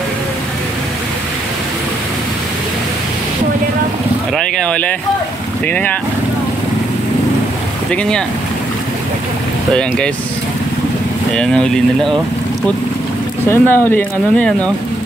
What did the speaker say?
Marami kayo huli. Tingnan nga. Tingin nga. So ayan guys. Ayan ang huli nila oh. Saan na huli ang ano na yan oh.